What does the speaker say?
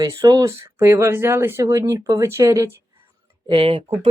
Соус, пива взяли сьогодні повечерять. Купили.